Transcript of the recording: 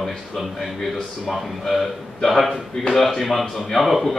nicht drin, irgendwie das zu machen. Da hat, wie gesagt, jemand so ein Java-Programm.